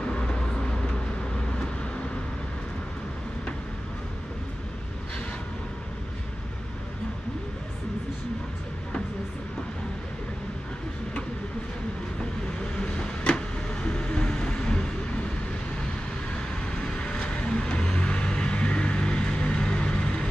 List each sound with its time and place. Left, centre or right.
0.0 s vehicle: left
12.7 s vehicle: left
16.7 s vehicle: left